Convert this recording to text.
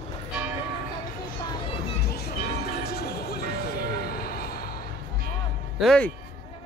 ¡Ey!